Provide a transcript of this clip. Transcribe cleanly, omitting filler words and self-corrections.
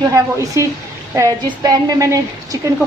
जो है वो इसी जिस पैन में मैंने चिकन को।